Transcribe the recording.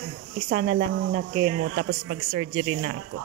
Isa na lang na chemo tapos mag-surgery na ako.